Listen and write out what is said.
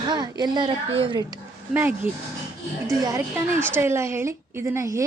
ಎಲ್ಲರ favourite Maggi. ಇದು ಯಾರಿಗೆ ತಾನೇ ಇಷ್ಟ ಇಲ್ಲ ಹೇಳಿ? ಇದನ್ನು.